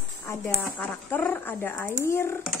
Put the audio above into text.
Ada karakter, ada air.